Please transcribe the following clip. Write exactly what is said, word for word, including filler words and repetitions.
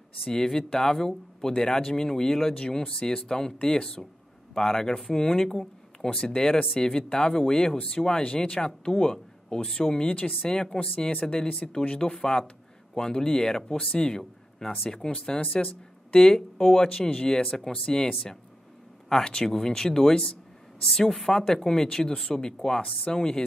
Se evitável, poderá diminuí-la de um sexto a um terço. Parágrafo único. Considera-se evitável o erro se o agente atua ou se omite sem a consciência da ilicitude do fato, quando lhe era possível, nas circunstâncias, ter ou atingir essa consciência. Artigo vinte e dois. Se o fato é cometido sob coação e